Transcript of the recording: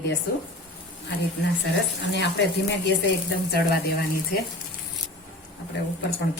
દેશું આ રીતના સરસ, અને આપણે ધીમે ગેસે એકદમ ચડવા દેવાની છે. આપણે ઉપર પણ.